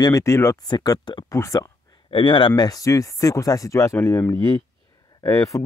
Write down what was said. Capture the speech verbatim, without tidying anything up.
Mete lòt senkant pousan. Ebyen, madam, mesye, se konsa sitiyasyon li menm li ye. Football.